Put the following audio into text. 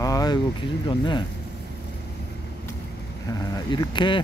아이고, 기술 좋네. 이렇게.